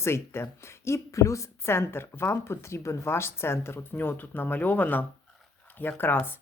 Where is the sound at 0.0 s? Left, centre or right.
Left.